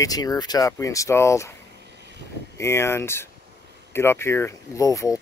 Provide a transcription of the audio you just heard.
18 rooftop we installed, and get up here, low voltage.